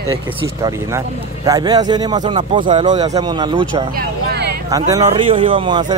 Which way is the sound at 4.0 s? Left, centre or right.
Right.